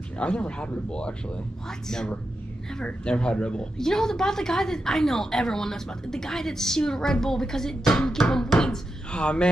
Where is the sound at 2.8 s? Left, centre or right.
Left.